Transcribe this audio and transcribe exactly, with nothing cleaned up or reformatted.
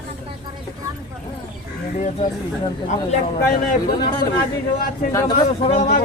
आपल्या काय नाही, पण आपण आधी सगळं.